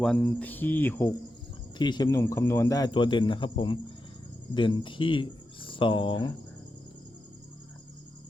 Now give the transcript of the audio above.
วันที่ 6 ที่เชฟหนุ่มคำนวณได้ตัวเด่นนะครับผม เด่นที่ 2